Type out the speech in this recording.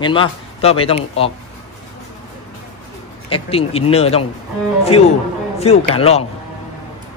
เห็นบ่ ต่อไปต้องออก acting inner ต้องฟีลการร้อง